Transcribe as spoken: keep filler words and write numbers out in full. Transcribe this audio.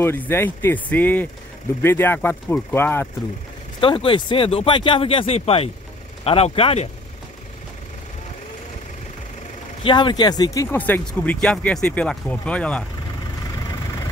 R T C do B D A quatro por quatro. Estão reconhecendo? Ô pai, que árvore que é essa aí, pai? Araucária? Que árvore que é essa aí? Quem consegue descobrir que árvore que é essa aí pela copa? Olha lá.